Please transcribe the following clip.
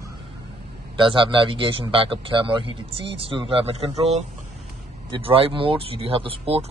Does have navigation, backup camera, heated seats, dual climate control. The drive modes, you do have the sport